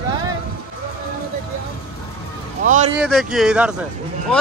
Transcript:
और ये देखिए इधर से।